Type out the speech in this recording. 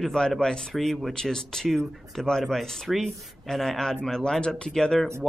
Divided by 3, which is 2 divided by 3, and I add my lines up together.